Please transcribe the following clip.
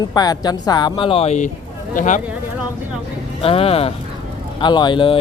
8จัน3อร่อยนะครับ เดี๋ยวลองสิลองสิ อร่อยเลย